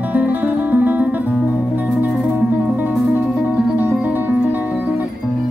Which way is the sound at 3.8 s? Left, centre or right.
Right.